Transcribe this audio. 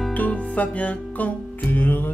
Tout va bien quand tu